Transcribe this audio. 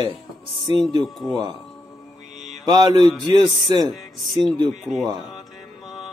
Signe de croix. Par le Dieu saint, signe de croix.